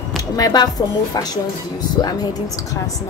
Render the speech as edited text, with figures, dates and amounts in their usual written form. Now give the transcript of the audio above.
On my back from Old Fashioned View, so I'm heading to class now.